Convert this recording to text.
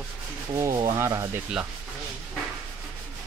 ओ वहाँ रहा, देख ला।